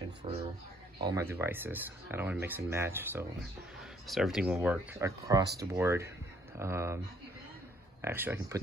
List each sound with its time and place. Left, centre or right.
0.2 s speech: centre
8.0 s speech: centre